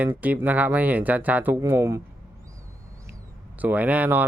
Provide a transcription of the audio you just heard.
นกริบนะครับ ให้เห็นชัดๆทุกมุม สวยแน่นอน